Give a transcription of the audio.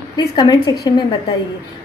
Please comment section में बताइए।